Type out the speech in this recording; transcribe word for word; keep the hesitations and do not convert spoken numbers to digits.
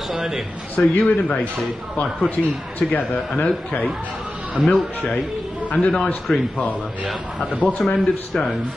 Signing. So you innovated by putting together an oatcake, a milkshake and an ice cream parlour Yeah. at the bottom end of Stone.